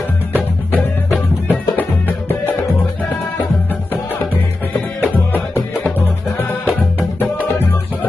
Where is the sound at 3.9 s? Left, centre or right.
Left.